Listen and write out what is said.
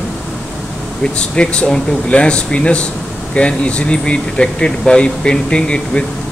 Which sticks onto glans penis can easily be detected by painting it with